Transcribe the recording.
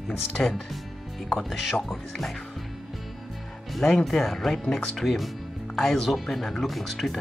Instead, he got the shock of his life. Lying there right next to him, eyes open and looking straight.